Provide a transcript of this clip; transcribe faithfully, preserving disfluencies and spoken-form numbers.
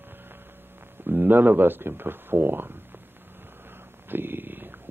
None of us can perform the